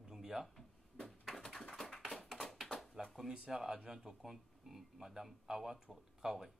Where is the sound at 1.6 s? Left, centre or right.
Left.